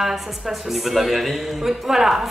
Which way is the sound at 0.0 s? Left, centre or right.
Centre.